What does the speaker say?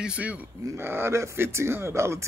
Caesar. Nah, that $1,500.